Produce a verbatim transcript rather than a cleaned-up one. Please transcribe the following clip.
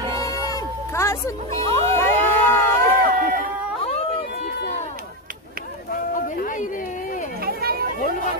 가수님. 아, 맨날 이래.